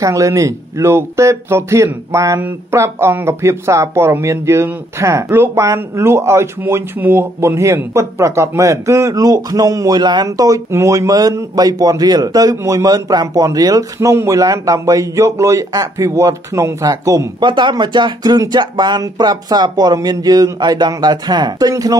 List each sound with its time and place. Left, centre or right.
0.0 s speech: right
10.2 s a man's voice: right
13.9 s a man's voice: right
17.4 s speech: right